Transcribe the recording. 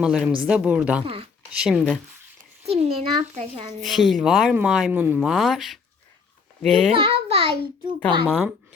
Elmalarımız da burada. Ha. Şimdi Şimdi ne yapacağız anne? Fil var, maymun var ve Tuba var, tuba. Tamam.